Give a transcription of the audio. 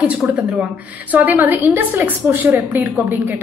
கூட தந்துருவாங்க. ஸோ அதே மாதிரி இண்டஸ்ட்ரியல் எக்ஸ்போஷர் எப்படி இருக்கும் அப்படின்னு கேட்டால்.